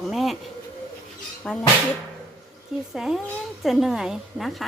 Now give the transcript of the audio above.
แม่ วันอาทิตย์ ที่แสนจะเหนื่อยนะคะ